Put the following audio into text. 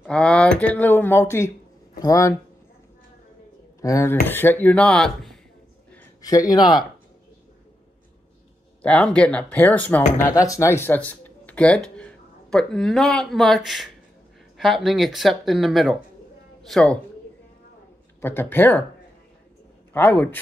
Getting a little malty. Hold on. Shit you not. Shit you not. I'm getting a pear smell on that. That's nice. That's good. But not much happening except in the middle. So, but the pear, I would.